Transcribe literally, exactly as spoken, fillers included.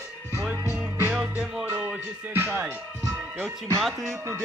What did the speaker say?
Foi com Deus, demorou, hoje cê cai. Eu te mato e com Deus.